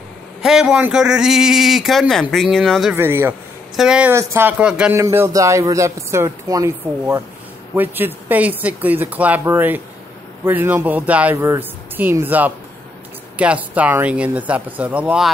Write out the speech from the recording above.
Hey, one Coder the Codeman, bringing another video. Today, let's talk about Gundam Build Divers episode 24, which is basically the collaborate original Build Divers teams up guest starring in this episode. A lot.